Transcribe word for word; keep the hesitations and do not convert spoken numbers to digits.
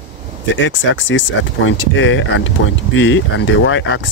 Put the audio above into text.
The x-axis at point A and point B, and the y-axis.